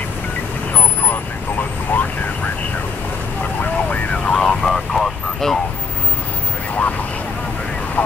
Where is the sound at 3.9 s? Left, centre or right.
Left.